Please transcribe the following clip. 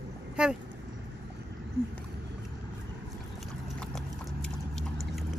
ଖାଇବେ।